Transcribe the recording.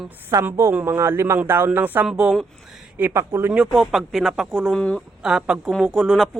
Sambong, mga 5 dahon ng sambong. Ipakulo nyo po. Pag pinapakulo, pag kumukulo na po.